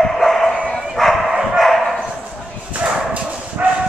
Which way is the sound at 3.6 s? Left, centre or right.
Right.